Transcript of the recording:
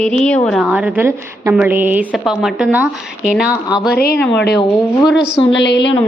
பெரிய ஒரு ஆறுதல் நம்மளுடைய ஏசப்பா மட்டும்தான். ஏன்னா அவரே நம்மளுடைய ஒவ்வொரு சூழ்நிலையிலும்.